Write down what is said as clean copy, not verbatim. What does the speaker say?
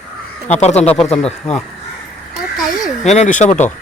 അപ്പുറത്തുണ്ട്, അപ്പുറത്തുണ്ട്. ആ, എങ്ങനെയുണ്ട്? ഇഷ്ടപ്പെട്ടോ?